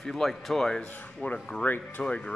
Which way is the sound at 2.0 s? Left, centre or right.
Centre.